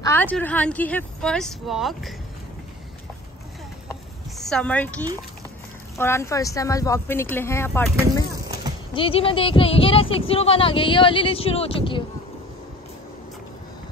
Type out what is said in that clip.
आज उरहान की है first walk summer की, और फर्स्ट टाइम आज वॉक पे निकले हैं अपार्टमेंट में। जी जी मैं देख रही हूँ, ये रहा 601 आ गया, ये वाली लिस्ट शुरू हो चुकी है।